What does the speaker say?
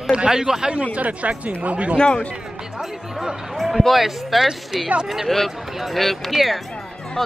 How you gonna tell the track team when we gonna? No. Boy is thirsty. Yep. Here.